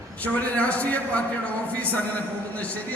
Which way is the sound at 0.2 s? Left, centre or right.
Left.